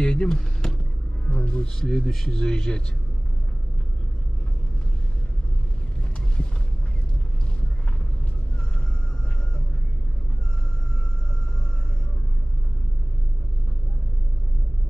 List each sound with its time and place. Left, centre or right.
0.0 s speech: centre
1.8 s speech: centre